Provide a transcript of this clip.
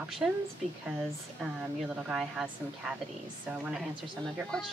Options because your little guy has some cavities. So I want to answer some of your questions.